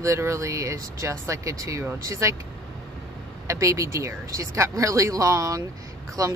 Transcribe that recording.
Literally is just like a 2-year-old. She's like a baby deer. She's got really long, clumsy.